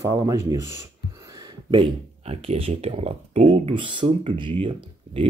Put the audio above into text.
Fala mais nisso. Bem, aqui a gente tem aula todo santo dia,